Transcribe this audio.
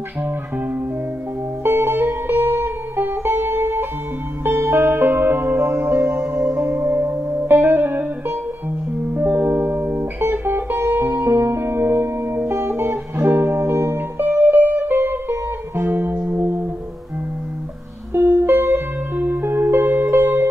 (no speech)